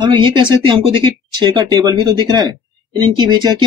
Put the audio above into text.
हम लोग ये कह सकते हैं, हमको देखिए 6 का टेबल भी तो दिख रहा है, यानी इनके बीच का क्या।